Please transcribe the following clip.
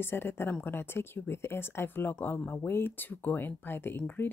Decided that I'm gonna take you with as I vlog all my way to go and buy the ingredients.